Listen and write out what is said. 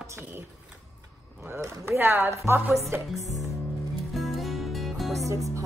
Tea. We have Aqua Sticks. Aqua Sticks.